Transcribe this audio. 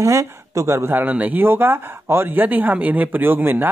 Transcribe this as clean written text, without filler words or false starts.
हैं तो गर्भधारण नहीं होगा, और यदि हम इन्हें प्रयोग में ना